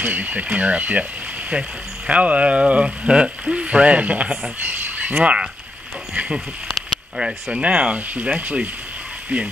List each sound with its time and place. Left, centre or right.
0.0 s speech: right
7.2 s speech: centre
7.6 s speech: right